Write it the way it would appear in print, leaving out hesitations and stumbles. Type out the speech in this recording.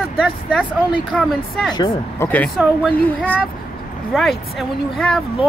That's only common sense. Sure. Okay. And so when you have rights and when you have law.